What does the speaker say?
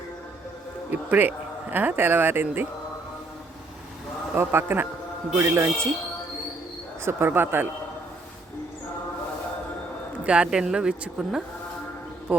ఇప్పుడే తెల్లవారింది. ఓ పక్కన గుడిలోంచి సుప్రభాతాలు, గార్డెన్లో విచ్చుకున్న.